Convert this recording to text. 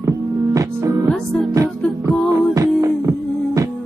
So I stepped off the golden.